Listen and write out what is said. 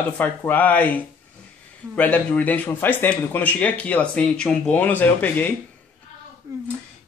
Far Cry, Red Dead Redemption faz tempo, quando eu cheguei aqui, elas tinham um bônus, aí eu peguei.